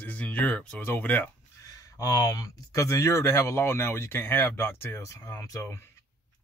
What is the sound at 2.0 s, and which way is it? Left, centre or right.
Speech, left.